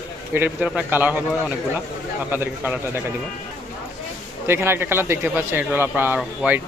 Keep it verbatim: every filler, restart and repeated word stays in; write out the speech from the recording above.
এটার ভিতরে আপনার কালার হবে অনেকগুলো, আপনাদেরকে কালারটা দেখা দিব। তো এখানে একটা কালার দেখতে পাচ্ছেন, এটা হলো আপনার হোয়াইট।